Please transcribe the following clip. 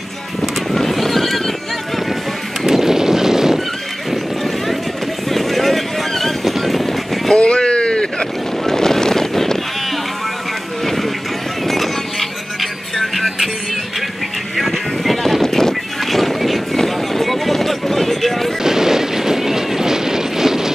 Ole!